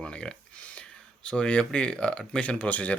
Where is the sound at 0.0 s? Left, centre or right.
Centre.